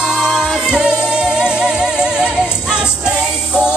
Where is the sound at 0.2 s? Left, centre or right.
Centre.